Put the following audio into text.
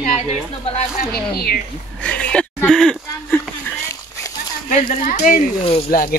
There's no balaga in here. Pen, dali pen. Vlogger.